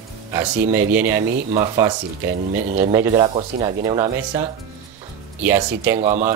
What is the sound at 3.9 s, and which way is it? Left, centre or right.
Speech, centre.